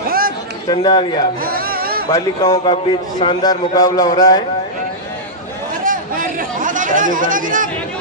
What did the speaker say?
चंडालिया बालिकाओं का बीच शानदार मुकाबला हो रहा है। राजीव गांधी।